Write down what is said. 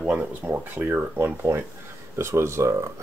One that was more clear at one point. This was,